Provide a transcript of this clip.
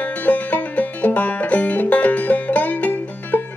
(no speech)